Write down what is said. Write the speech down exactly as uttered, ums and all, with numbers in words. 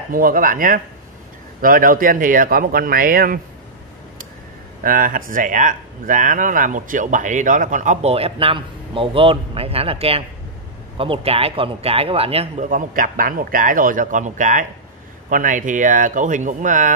Mua các bạn nhé. Rồi đầu tiên thì có một con máy à, hạt rẻ, giá nó là một triệu bảy, đó là con Oppo ép năm màu gold, máy khá là keng. Có một cái, còn một cái các bạn nhé. Bữa có một cặp bán một cái rồi, giờ còn một cái. Con này thì cấu hình cũng